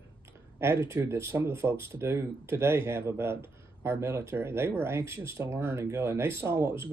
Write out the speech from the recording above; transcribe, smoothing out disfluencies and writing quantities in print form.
attitude that some of the folks today have about our military. They were anxious to learn and go, and they saw what was